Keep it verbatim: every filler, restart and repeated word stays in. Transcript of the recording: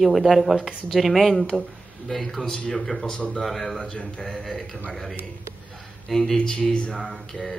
Vuoi dare qualche suggerimento? Beh, il consiglio che posso dare alla gente che magari è indecisa, che